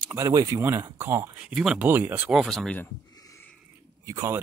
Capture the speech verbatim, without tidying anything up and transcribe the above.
By the way, if you wanna call, if you wanna bully a squirrel for some reason, you call it.